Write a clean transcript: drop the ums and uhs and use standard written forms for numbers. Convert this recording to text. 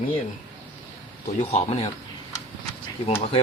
มีตัวอยู่ขอบมันเนี่ยครับ ที่ผมเคย